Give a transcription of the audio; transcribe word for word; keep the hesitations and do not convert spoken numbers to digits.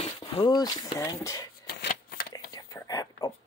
Who sent? Oh,